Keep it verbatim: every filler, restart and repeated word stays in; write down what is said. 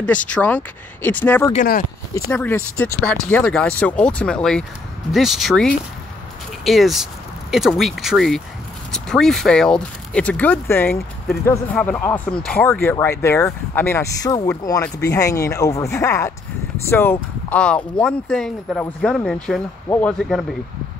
This trunk, it's never gonna, it's never gonna stitch back together, guys. So ultimately, this tree is, it's a weak tree. It's pre-failed. It's a good thing that it doesn't have an awesome target right there. I mean, I sure wouldn't want it to be hanging over that. So uh, one thing that I was gonna mention, what was it gonna be?